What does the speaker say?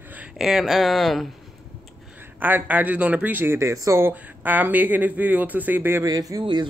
And I just don't appreciate that. So I'm making this video to say, baby, if you is